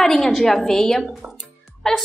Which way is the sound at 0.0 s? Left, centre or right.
Centre.